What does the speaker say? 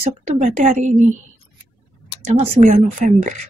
Besok itu berarti hari ini, tanggal 9 November.